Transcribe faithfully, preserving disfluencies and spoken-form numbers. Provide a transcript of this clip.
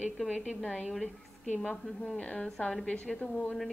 एक कमेटी बनाई और एक स्कीमा सामने पेश किया, तो वो उन्होंने।